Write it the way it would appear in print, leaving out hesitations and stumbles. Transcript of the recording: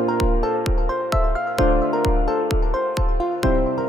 (no speech)